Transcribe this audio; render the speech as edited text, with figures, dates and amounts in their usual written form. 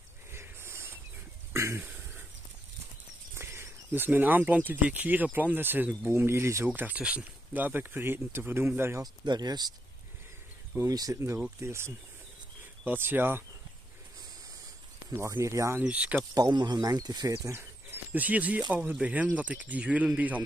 Dus mijn aanplanten die ik hier geplant heb, zijn boomlelies ook daartussen. Dat heb ik vergeten te vernoemen daar juist. Boomjes zitten er ook tussen. Fatsia, Wagnerianus, ik heb palmen gemengd in feite. Dus hier zie je al het begin dat ik die geulenbeet aan